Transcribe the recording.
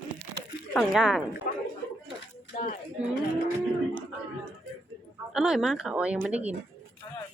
สองอย่าง อร่อยมากค่ะอ๋อยังไม่ได้กิน